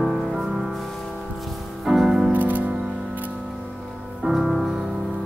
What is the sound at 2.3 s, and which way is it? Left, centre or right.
Music, right.